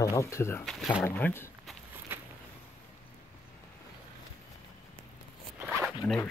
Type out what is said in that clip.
Parallel to the power lines. My neighbor.